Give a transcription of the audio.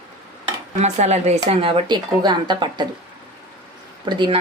మసాలాలు వేసాం కాబట్టి ఎక్కువగా అంతా పట్టదు. ఇప్పుడు దీన్ని